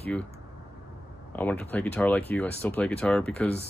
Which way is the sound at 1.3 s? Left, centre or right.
Centre.